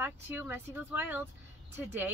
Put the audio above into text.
Back to Messy Goes Wild. Today